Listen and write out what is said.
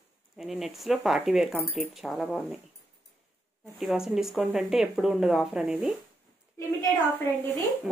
కానీ నెట్స్లో party wear complete చాలా బాగున్నాయి. 30% డిస్కౌంట్ అంటే ఎప్పుడు ఉండదు ఆఫర్ అనేది. లిమిటెడ్ ఆఫర్ అండి ఇది.